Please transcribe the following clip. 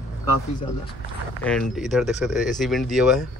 काफ़ी ज़्यादा। एंड इधर देख सकते हैं एसी विंड दिया हुआ है।